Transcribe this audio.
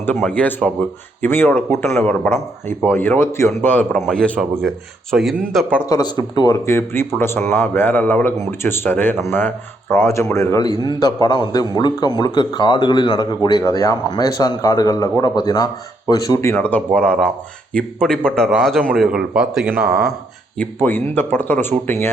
வந்து மகேஷ் பாபு இவங்களோட கூட்டணியில் வர படம். இப்போ 29வது படம் மகேஷ் பாபுக்கு. ஸோ இந்த படத்தோட script work, pre ப்ரொடக்ஷன்லாம் வேறு லெவலுக்கு முடிச்சு வச்சிட்டாரு நம்ம ராஜமௌலியர்கள். இந்த படம் வந்து முழுக்க முழுக்க காடுகளில் நடக்கக்கூடிய கதையாம். அமேசான் காடுகளில் கூட பார்த்தீங்கன்னா போய் ஷூட்டிங் நடத்த போகிறாராம். இப்படிப்பட்ட ராஜமௌலியர்கள் பார்த்தீங்கன்னா இப்போ இந்த படத்தோட ஷூட்டிங்கை